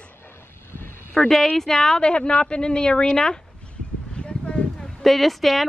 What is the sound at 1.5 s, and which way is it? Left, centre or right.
Speech, centre.